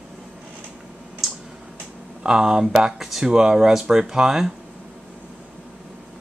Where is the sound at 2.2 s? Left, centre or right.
Centre.